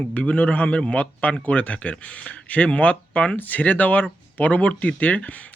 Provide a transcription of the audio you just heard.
বিভিন্ন রকমের মদ পান করে থাকেন। সেই মদ পান ছেড়ে দেওয়ার পরবর্তীতে।